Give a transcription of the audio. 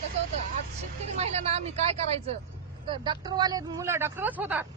कसं होतं, आज शेतकरी महिलांना आम्ही काय करायचं? तर डॉक्टरवाले मुलं डॉक्टरच होतात.